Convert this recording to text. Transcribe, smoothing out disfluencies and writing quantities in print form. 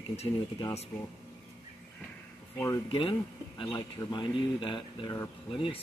Continue with the gospel. Before we begin, I'd like to remind you that there are plenty of